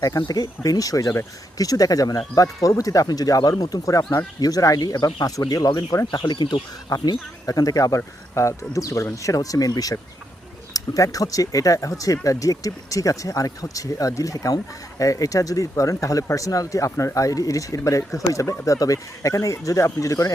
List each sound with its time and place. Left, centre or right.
0.3 s speech: left
6.2 s speech: left
6.9 s speech: left